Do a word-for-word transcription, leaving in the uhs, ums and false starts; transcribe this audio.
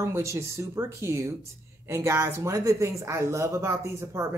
Which is super cute. And guys, one of the things I love about these apartment